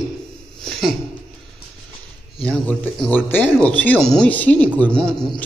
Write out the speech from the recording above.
Ya, golpea el bolsillo, muy cínico, hermano.